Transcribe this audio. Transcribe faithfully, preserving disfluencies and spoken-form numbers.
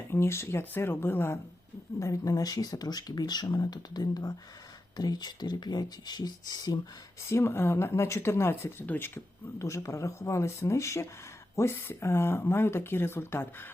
Ніж я це робила навіть не на шість, а трошки більше. У мене тут один, два, три, чотири, п'ять, шість, сім. сім на чотирнадцять рядочків дуже прорахувалися нижче. Ось маю такий результат.